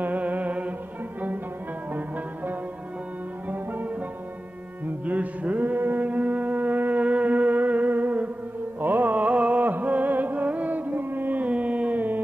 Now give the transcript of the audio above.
Düşünüp ah ederim.